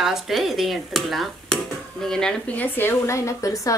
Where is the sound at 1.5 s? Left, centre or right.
Centre.